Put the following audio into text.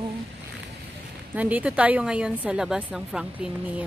Nandito tayo ngayon sa labas ng Franklin Mill.